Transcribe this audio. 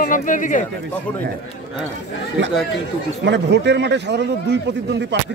কখনোই না। হ্যাঁ, সেটা কিন্তু মানে ভোটের মাঠে সাধারণত দুই প্রতিদ্বন্দ্বী প্রার্থী।